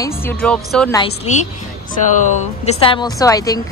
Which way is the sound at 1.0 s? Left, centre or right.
Left.